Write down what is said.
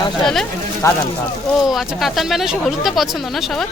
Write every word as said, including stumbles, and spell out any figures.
তাহলে? কাতান, কাতান। ও আচ্ছা, কাতান বেনারসি হলুদটা পছন্দ না সবার?